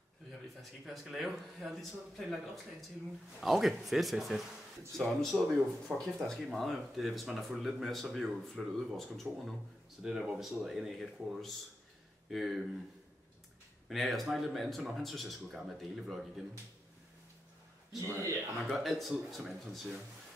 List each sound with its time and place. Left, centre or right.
0.6 s speech: centre
10.0 s speech: centre
13.8 s speech: centre
18.0 s speech: right
18.7 s speech: centre